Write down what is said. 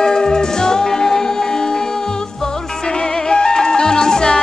Forse tu non sai.